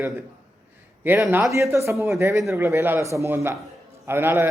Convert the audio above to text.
ஏன்னா நாதியத்த சமூகம் தேவேந்திர குல வேளாளர் சமூகம் தான். அதனால்.